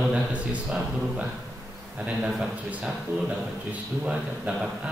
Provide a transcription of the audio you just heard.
Udah ke siswa berubah. Ada yang dapat cuis 1, dapat cuis 2, dapat A.